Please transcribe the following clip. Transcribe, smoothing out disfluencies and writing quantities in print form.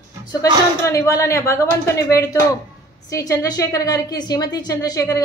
సుఖశాంతులను ఇవ్వాలని భగవంతుని వేడుతూ శ్రీ చంద్రశేఖర్ గారికి, శ్రీమతి చంద్రశేఖర్.